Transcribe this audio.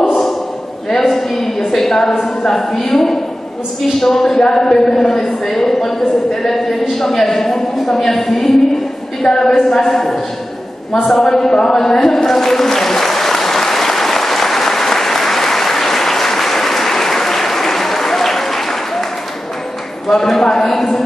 Né, os que aceitaram esse desafio, os que estão, obrigado por permanecer. Pode ter certeza que a gente caminha junto, caminha firme e cada vez mais forte. Uma salva de palmas, né, para todos nós. Vou abrir um parênteses.